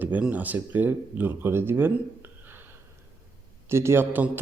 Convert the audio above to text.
দিবেন, আসিফকে দূর করে দিবেন। এটি অত্যন্ত।